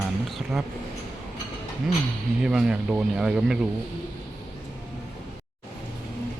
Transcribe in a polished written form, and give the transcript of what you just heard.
นะครับ มีที่บางอยากโดนเนี่ยอะไรก็ไม่รู้